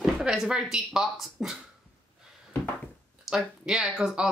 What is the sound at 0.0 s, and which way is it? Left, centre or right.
Speech, centre.